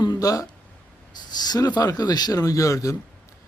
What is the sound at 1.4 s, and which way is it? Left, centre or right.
A man's voice, left.